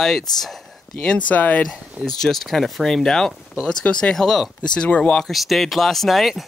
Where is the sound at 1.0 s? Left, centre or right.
Left.